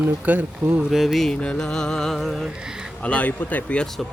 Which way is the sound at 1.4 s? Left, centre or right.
Centre.